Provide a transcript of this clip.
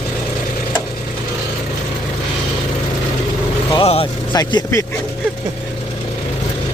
อ๋อใส่เกียร์ผิด